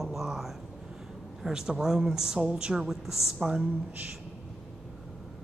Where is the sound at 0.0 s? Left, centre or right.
Centre.